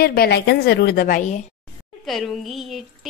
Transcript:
और bell icon ज़रूर दबाइए। करूँगी ये।